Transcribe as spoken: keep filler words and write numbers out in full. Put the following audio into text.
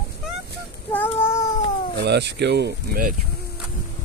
Ela acha que é o médico.